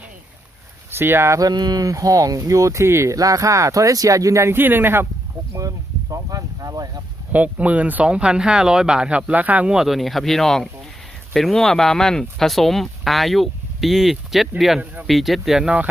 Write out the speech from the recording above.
เสียเพิ่นห้องอยู่ที่ราคาเท่าไหร่เสียยืนยันอีกที่หนึ่งนะครับ 62,500ครับ 62,500 บาทครับ ราคางัวตัวนี้ครับพี่น้อง ผม เป็นงัวบามันผสมอายุปี 7 เดือน ปี 7 เดือนเนาะ